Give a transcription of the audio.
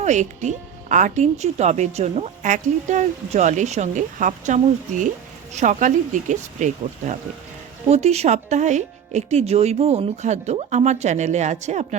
একটি 8 ইঞ্চি টবের জন্য 1 লিটার জলের সঙ্গে হাফ চামচ দিয়ে সকালের দিকে স্প্রে করতে হবে। প্রতি সপ্তাহে একটি জৈব অনুখাদ্য আমার চ্যানেলে আছে, আপনারা।